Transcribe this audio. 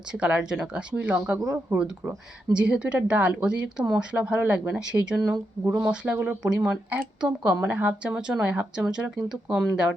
কালারের জন্য কাশ্মীরি লঙ্কা গুঁড়ো, হলুদ গুঁড়ো। যেহেতু এটা ডাল, অতিরিক্ত মশলা ভালো লাগবে না, সেই জন্য গুঁড়ো মশলাগুলোর পরিমাণ একদম কম, মানে হাফ চামচও নয়, হাফ চামচেরও কিন্তু কম দেওয়ার।